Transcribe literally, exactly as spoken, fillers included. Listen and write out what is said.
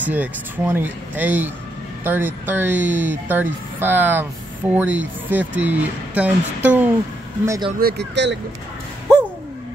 Six, twenty-eight, thirty-three, thirty-five, forty, fifty times two. Mega Ricky Kelly. Woo!